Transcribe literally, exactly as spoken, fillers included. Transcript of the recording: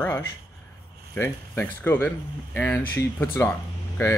Garage, okay, thanks to COVID, and she puts it on, okay?